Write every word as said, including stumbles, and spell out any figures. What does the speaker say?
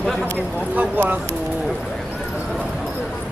하고 하나 또.